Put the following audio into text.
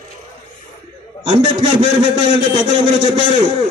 అంబేద్కర్ పేరు పెట్టాలంటే పెద్దలందరూ చెప్పారు.